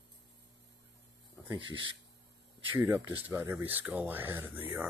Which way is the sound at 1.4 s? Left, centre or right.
Right.